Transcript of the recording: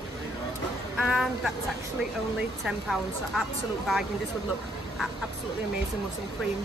And that's actually only £10, so absolute bargain. This would look absolutely amazing with some cream.